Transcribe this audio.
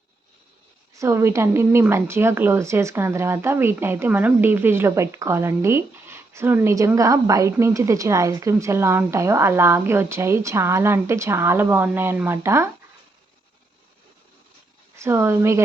So వీటన్నిటిని మంచిగా close చేసుకున్న తర్వాత వీటిని అయితే మనం డీప్ ఫ్రిడ్జ్లో పెట్టుకోవాలండి. సో నిజంగా బయట నుంచి తెచ్చిన ఐస్ క్రీమ్స్ ఎలా ఉంటాయో అలాగే వచ్చాయి. చాలా అంటే చాలా బాగున్నాయి అన్నమాట. సో మీకు.